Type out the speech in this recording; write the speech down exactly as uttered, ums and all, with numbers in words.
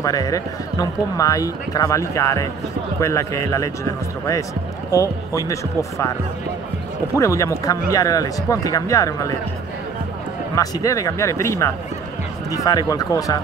Parere, non può mai travalicare quella che è la legge del nostro paese, o, o invece può farlo. Oppure vogliamo cambiare la legge, si può anche cambiare una legge, ma si deve cambiare prima di fare qualcosa.